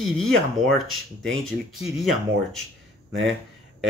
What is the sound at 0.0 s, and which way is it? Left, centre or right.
Speech, centre.